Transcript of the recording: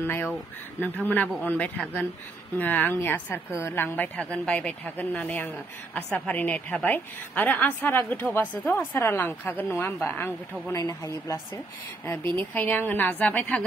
अननायाव नोंथांमोनाबो अनबाय थागोन, आंनि आसारखौ लांबाय थागोन, बायबाय थागोन होननानै आङो आसा फारिनाय थाबाय। आरो आसारा गोथावबासोथ' आसारा लांखागोन, नङा होमबा? आं गोथाव बनायनो हायोब्लासो, बेनिखायनो आङो नाजाबाय थागोन।